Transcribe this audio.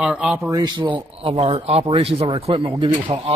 Our operations of our equipment will give you what we call